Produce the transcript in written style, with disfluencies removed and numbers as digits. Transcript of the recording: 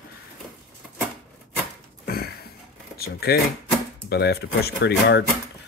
It's okay, but I have to push pretty hard.